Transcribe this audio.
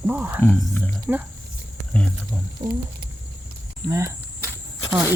บ่ นั่นแหละ เนาะ แม่นครับผม โอ้ มา พ้ออี